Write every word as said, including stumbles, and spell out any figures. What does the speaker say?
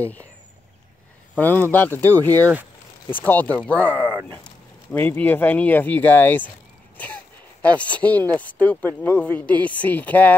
What I'm about to do here is called the run. Maybe if any of you guys have seen the stupid movie D C Cab.